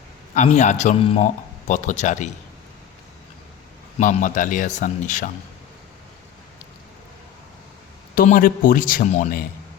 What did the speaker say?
আমি আজন্ম পথচারী, মোহাম্মদ আলী আহসান নিশান। তোমারে পড়িছে মনে।